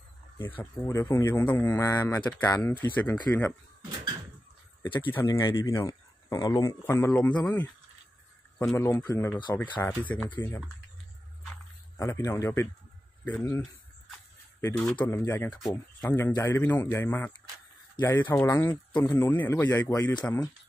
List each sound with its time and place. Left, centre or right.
0.6 s speech: centre
4.8 s speech: left
12.0 s speech: centre
14.9 s speech: centre